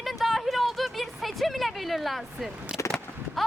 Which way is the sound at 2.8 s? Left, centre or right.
Left.